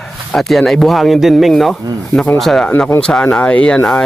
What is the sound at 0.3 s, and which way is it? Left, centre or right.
Speech, centre.